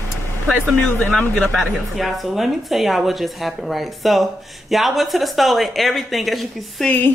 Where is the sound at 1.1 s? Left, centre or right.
Centre.